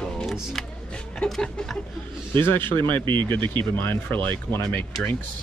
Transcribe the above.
These actually might be good to keep in mind for like when I make drinks.